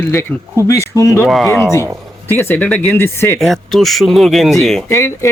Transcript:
দেখেন খুবই সুন্দর গেঞ্জি, ঠিক আছে? এটা একটা গেঞ্জি সেট, এত সুন্দর গেঞ্জি।